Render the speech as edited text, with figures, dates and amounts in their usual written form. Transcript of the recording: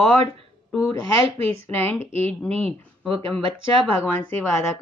God to help his friend in need. वो बच्चा भगवान से वादा।